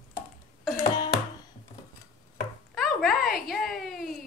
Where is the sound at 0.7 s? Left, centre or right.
Centre.